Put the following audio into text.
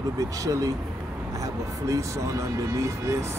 Little bit chilly. I have a fleece on underneath this.